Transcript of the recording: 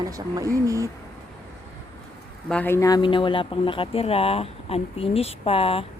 Na siyang mainit. Bahay namin na wala pang nakatira, unfinished pa.